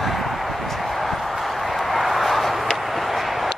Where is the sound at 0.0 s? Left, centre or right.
Centre.